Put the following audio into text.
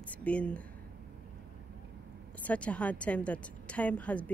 It's been such a hard time that time has been.